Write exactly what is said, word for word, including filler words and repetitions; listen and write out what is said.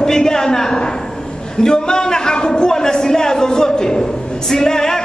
Kupigana. Ndio maana hakukuwa na silaha zozote. Silaha yake.